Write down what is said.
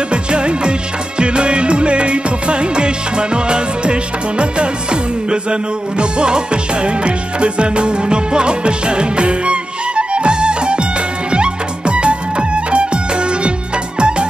به جنگش، جلوی لوله تفنگش، منو از عشق تو نترسون، بزن اونو با فشنگش، بزن اونو با فشنگش.